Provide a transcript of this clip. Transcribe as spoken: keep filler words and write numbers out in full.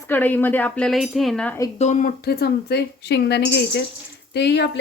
कढईमध्ये आपल्याला इथे ना एक दोन मोठे चमचे शेंगदाणे घ्यायचे, तेही आपल्या.